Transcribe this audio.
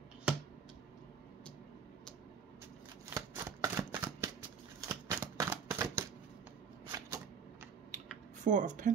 Four of